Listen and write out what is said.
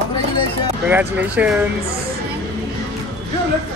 Congratulations.